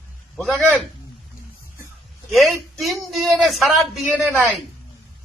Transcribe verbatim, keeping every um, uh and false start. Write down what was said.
বোঝা গেল? এই তিন ডিএনএ ছাড়া ডিএনএ নাই।